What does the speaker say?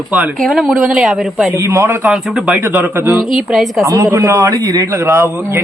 రూపాయలు. కేవలం 350 రూపాయలు. ఈ మోడల్ కాన్సెప్ట్ బయట దొరకదు. ఈ ప్రైస్ అమ్ముకున్న వాళ్ళకి ఈ రేట్లకు రావు.